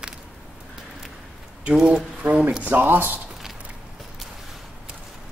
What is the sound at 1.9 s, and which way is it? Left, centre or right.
Speech, right.